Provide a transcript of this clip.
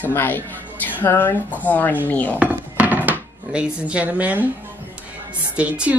To my turn cornmeal. Ladies and gentlemen, stay tuned.